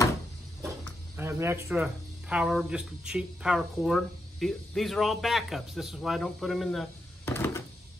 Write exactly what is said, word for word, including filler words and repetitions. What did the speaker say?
I have an extra power, just a cheap power cord. These are all backups. This is why I don't put them in the